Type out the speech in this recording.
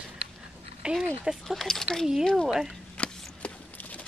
Ari, this book is for you.